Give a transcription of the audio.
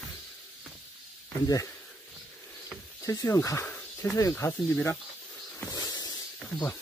이제 최수영 가수님이랑 한번.